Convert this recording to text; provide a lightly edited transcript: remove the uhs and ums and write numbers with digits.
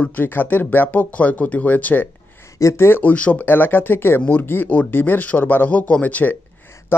Poultry খাতের ব্যাপক ক্ষয়ক্ষতি হয়েছে। এতে ওইসব এলাকা থেকে মুরগি ও ডিমের সরবরাহ কমেছে।